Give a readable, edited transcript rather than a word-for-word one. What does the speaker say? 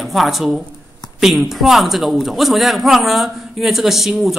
化出丙 prime 这个物种。为什么叫个 prime 呢？因为这个新物种。